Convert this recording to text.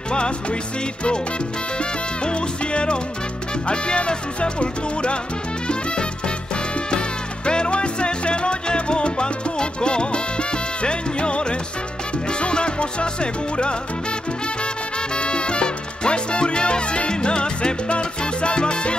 Paz, Luisito, pusieron al pie de su sepultura. Pero ese se lo llevó Pancuco, señores, es una cosa segura, pues murió sin aceptar su salvación.